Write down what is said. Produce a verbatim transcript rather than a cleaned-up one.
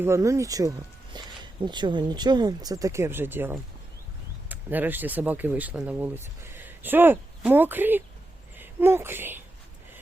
Ну нічого. Нічого, нічого, це таке вже діло. Нарешті собаки вийшли на вулицю. Що, мокрі? Мокрі.